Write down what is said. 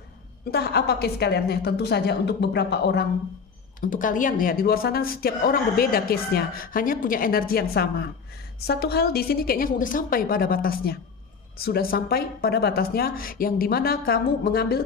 Entah apa case kalian ya, tentu saja untuk beberapa orang, untuk kalian ya di luar sana setiap orang berbeda case-nya, hanya punya energi yang sama. Satu hal di sini kayaknya sudah sampai pada batasnya. Sudah sampai pada batasnya yang dimana kamu mengambil.